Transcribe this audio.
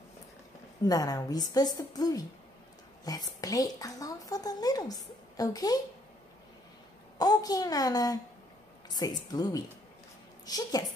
Nana whispers to Bluey, "Let's play along for the littles, okay?" "Okay, Nana," says Bluey. She gets